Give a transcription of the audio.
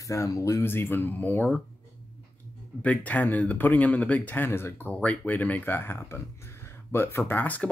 Them lose even more. Big Ten, putting them in the Big Ten is a great way to make that happen. But for basketball,